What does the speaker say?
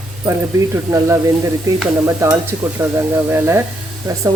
பாருங்கள், பீட்ரூட் நல்லா வெந்திருக்கு. இப்போ நம்ம தாளித்து கொட்டுறதாங்க வேலை. ரசம்.